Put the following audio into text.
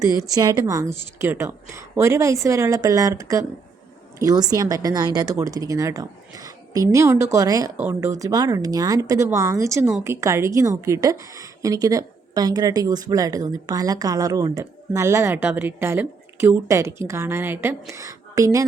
തീർച്ചയായിട്ടും വാങ്ങിക്കും കേട്ടോ. 1 വയസ്സ് വരെയുള്ള പിള്ളേർക്ക് യൂസ് ചെയ്യാൻ പറ്റുന്ന അതിന്റെ അകത്ത് കൊടുത്തിരിക്കുന്നത് കേട്ടോ. പിന്നെ ഉണ്ട്, കുറേ ഉണ്ട്, ഒരുപാടുണ്ട്. ഞാനിപ്പോൾ ഇത് വാങ്ങിച്ച് നോക്കി കഴുകി നോക്കിയിട്ട് എനിക്കിത് ഭയങ്കരമായിട്ട് യൂസ്ഫുള്ളായിട്ട് തോന്നി. പല കളറും ഉണ്ട്, നല്ലതാട്ടോ. അവരിട്ടാലും ക്യൂട്ടായിരിക്കും കാണാനായിട്ട്. പിന്നെ.